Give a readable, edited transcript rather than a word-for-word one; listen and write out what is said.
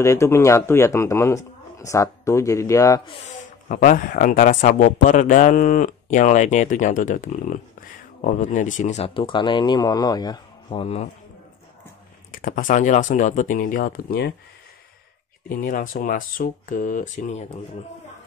Itu menyatu ya teman-teman, satu. Jadi dia apa, antara subwoofer dan yang lainnya itu nyatu ya teman-teman. Outputnya di sini satu karena ini mono ya, mono. Kita pasang aja langsung di output. Ini dia outputnya. Ini langsung masuk ke sini ya teman-teman.